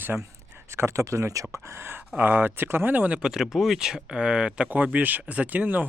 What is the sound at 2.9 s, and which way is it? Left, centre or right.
Speech, right.